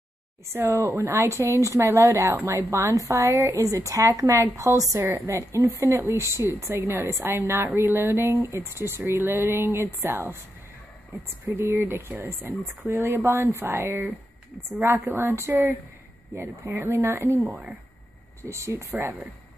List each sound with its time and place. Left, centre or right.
0.5 s a woman's voice: right
15.1 s a woman's voice: right
17.5 s speech: right
18.4 s speech: right